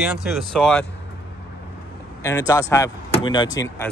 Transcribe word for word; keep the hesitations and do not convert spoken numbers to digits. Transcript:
Down through the side, and it does have window tint as